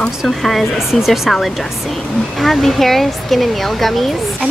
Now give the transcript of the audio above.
Also has a Caesar salad dressing. I have the hair, skin, and nail gummies. And